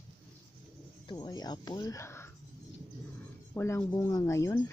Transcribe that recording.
Ito ay apple. Walang bunga ngayon.